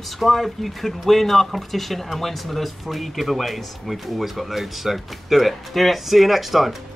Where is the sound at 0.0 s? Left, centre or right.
Centre.